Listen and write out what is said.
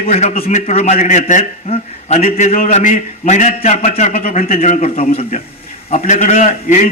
वर्ष डॉक्टर सुमित पडवळ माझ्याकडे येत आहेत आणि ते जवळ आम्ही महिन्यात 4-5 4-5 ऑपरेशन त्यांच्याकडे करतो आम्ही. सध्या आपल्याकडं.